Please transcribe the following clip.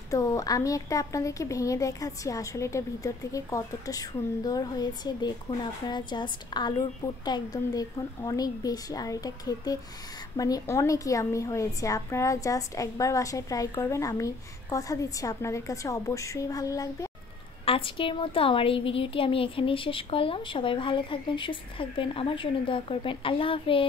তো আমি একটা আপনাদেরকে ভেঙে দেখাচ্ছি আসলে এটা ভিতর থেকে কতটা সুন্দর হয়েছে। দেখুন আপনারা জাস্ট আলুর পুরটা একদম দেখুন অনেক বেশি, আর এটা খেতে মানে অনেক ইয়াম্মি হয়েছে। আপনারা জাস্ট একবার বাসায় ট্রাই করবেন, আমি কথা দিচ্ছি আপনাদের কাছে অবশ্যই ভালো লাগবে। আজকের মতো আমার এই ভিডিওটি আমি এখানেই শেষ করলাম। সবাই ভালো থাকবেন, সুস্থ থাকবেন, আমার জন্য দোয়া করবেন। আল্লাহ হাফেজ।